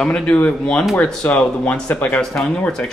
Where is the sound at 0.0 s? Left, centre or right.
Centre.